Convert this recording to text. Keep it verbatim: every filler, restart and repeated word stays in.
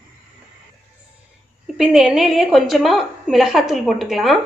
இப்போ இந்த எண்ணெயிலேயே கொஞ்சமாக மிளகாத்தூள் போட்டுக்கலாம்.